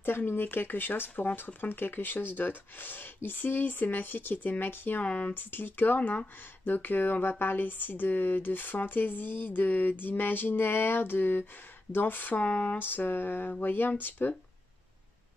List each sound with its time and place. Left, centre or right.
0.3 s speech: left
5.0 s speech: left
5.3 s speech: left
12.7 s speech: left